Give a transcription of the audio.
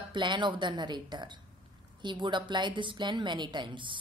Plan of the narrator. He would apply this plan many times.